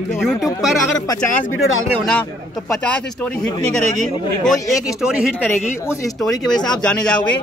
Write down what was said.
YouTube पर अगर 50 video डाल रहे हो ना तो 50 स्टोरी हिट नहीं करेगी, कोई एक स्टोरी हिट करेगी, उस स्टोरी की वजह से आप जाने जाओगे।